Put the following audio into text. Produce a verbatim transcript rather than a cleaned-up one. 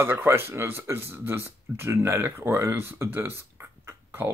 The question is, is this genetic or is this